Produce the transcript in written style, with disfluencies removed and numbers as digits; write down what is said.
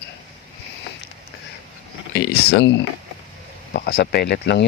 May isang baka sa pellet lang.